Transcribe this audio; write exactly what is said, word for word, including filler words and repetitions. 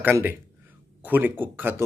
কাণ্ডে খুনি কুখ্যাত।